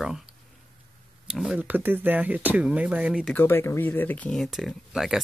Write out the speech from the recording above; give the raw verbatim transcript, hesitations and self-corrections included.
I'm gonna put this down here too. Maybe I need to go back and read that again too. Like I